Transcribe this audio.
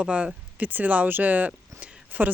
Відцвіла вже.